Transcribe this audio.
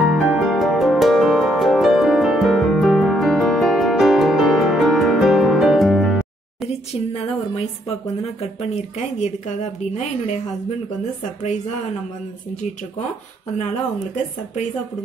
மாதிரி சின்னதாக ஒரு மைசூர் பாக்கு வந்து நான் கட் பண்ணியிருக்கேன். இது எதுக்காக அப்படின்னா என்னுடைய ஹஸ்பண்டுக்கு வந்து சர்ப்ரைஸாக நம்ம வந்து செஞ்சிட்ருக்கோம். அதனால அவங்களுக்கு சர்ப்ரைஸாக கொடுக்க.